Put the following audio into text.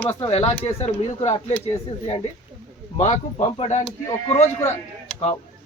సంవత్సరం ఎలా చేశారు మీరు కూడా అట్లే చేసేసేయండి. మాకు పంపడానికి ఒక్కరోజు కూడా కావు.